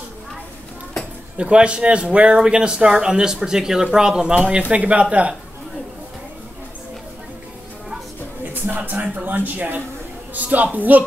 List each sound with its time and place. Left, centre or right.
1.3 s a woman's voice: centre
8.6 s a woman's voice: right